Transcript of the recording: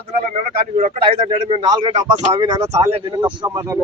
కానీ వీడు ఒక్కడ 5 అంటాడు, మేము 4 గంటలు అబ్బా స్వామి నాన్న చాలే, నేను తప్పుగా మాట్లాడినా.